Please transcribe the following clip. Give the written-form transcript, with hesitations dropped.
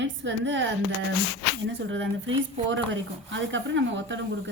Minutes வந்து அந்த என்ன சொல்கிறது, அந்த ஃப்ரீஸ் போகிற வரைக்கும். அதுக்கப்புறம் நம்ம ஒத்தடம் கொடுக்க.